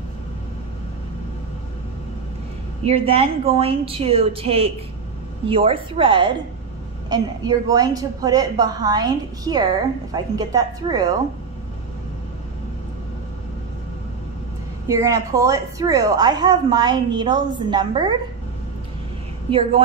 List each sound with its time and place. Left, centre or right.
2.8 s a woman's voice: right
14.9 s a woman's voice: centre